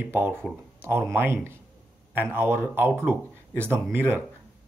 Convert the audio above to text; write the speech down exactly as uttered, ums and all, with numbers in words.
Powerful. Our mind and our outlook is the mirror.